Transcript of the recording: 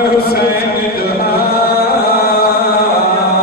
حسین جو ہاں۔